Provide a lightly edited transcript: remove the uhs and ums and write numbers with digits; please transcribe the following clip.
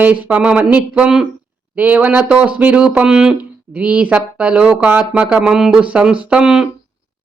స్వమనిత్వం దేవనతోస్మి రూపం ద్విసప్తలోకాత్మకమంబు సంస్థం.